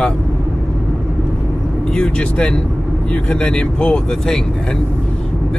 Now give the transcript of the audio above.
You can then import the thing, and